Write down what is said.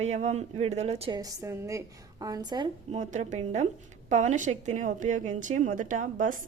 అవయవం విడుదల చేస్తుంది? ఆన్సర్ మూత్రపిండం. పవన శక్తిని ఉపయోగించి మొదట బస్